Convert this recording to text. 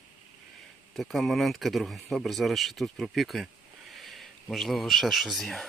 Така монетка друга. Добре, зараз ще тут пропікаю. Можливо, ще щось є.